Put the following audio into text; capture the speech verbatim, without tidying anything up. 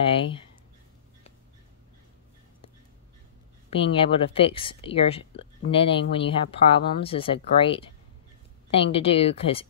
Being able to fix your knitting when you have problems is a great thing to do, 'cause